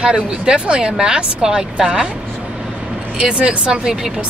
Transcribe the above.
Definitely a mask like that isn't something people